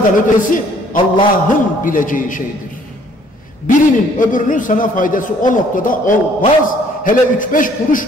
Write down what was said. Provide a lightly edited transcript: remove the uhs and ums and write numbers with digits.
Ötesi Allah'ın bileceği şeydir. Birinin öbürünün sana faydası o noktada olmaz. Hele 3-5 kuruş.